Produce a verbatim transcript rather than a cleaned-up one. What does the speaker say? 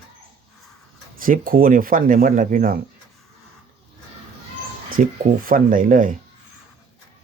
สิบคู่นี่ฟันได้หมดแล้วพี่น้อง สิบคู่ฟันได้เลย